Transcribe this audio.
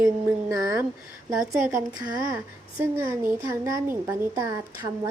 มึงน้ำ แล้วเจอกันค่ะ ซึ่งงานนี้ทางด้านหนิงปณิตาทำวั